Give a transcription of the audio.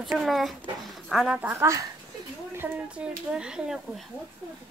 요즘에 안 하다가 편집을 하려고요.